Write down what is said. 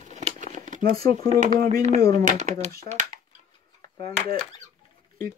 Nasıl kurulduğunu bilmiyorum arkadaşlar. Ben de ilk